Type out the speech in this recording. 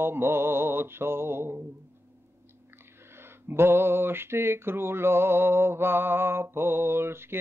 Pomocą. Boś ty królowa polskiego.